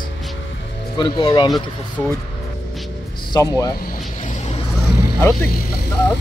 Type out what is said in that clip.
We're gonna go around looking for food somewhere. I don't think.